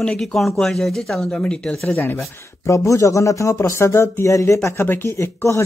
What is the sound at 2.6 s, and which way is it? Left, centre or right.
Speech, left.